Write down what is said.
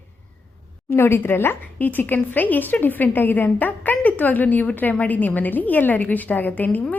ನೋಡಿದ್ರಲ್ಲ, ಈ chicken fry ಎಷ್ಟು ಡಿಫ್ರೆಂಟ್ ಆಗಿದೆ ಅಂತ. ಖಂಡಿತವಾಗ್ಲೂ ನೀವು ಟ್ರೈ ಮಾಡಿ, ನಿಮ್ಮ ಮನೇಲಿ ಎಲ್ಲರಿಗೂ ಇಷ್ಟ ಆಗುತ್ತೆ. ನಿಮ್ಮ.